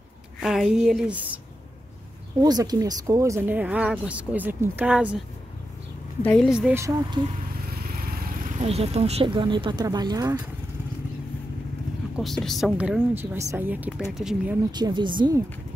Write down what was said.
Aí eles usam aqui minhas coisas, né? Água, as coisas aqui em casa. Daí eles deixam aqui. Aí já estão chegando aí para trabalhar. Uma construção grande vai sair aqui perto de mim. Eu não tinha vizinho.